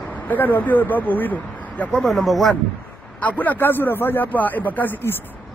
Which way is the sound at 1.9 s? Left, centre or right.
Centre.